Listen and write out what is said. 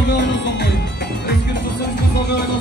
Özgür Tosun.